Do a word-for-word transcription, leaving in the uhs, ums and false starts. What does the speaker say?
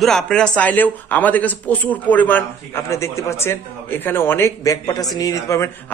বন্ধুরা, আপনারা চাইলেও আমাদের কাছে প্রচুর পরিমাণ আপনি দেখতে পাচ্ছেন এখানে অনেক ব্যাকপার্ট আছে, নিয়ে নিতে পারবেন।